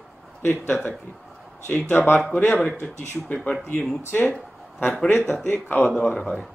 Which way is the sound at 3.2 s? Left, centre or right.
Left.